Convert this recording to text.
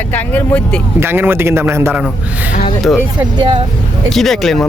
গাঙ্গের মধ্যে। গাঙ্গের মধ্যে কিন্তু আমরা এখন দাঁড়ানো। তো এই সাইড দিয়া কি দেখলেন?